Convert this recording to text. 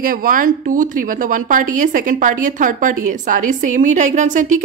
1 2 3, मतलब one part ये, second part ये, थर्ड पार्ट ये, सारे सेम ही डायग्राम्स हैं, ठीक।